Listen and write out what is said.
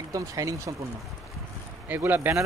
একদম শাইনিং সম্পূর্ণ। এগুলা ব্যানার।